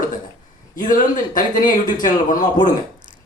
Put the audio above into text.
இதுலேருந்து தனித்தனியாக YouTube channel பண்ணுமா போடுங்க.